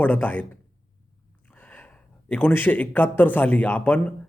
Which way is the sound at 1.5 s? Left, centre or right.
Left.